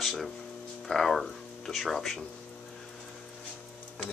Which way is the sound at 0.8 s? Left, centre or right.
Centre.